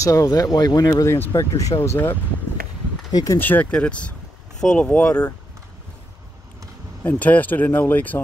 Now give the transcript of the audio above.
So that way, whenever the inspector shows up, he can check that it's full of water and test it and no leaks on.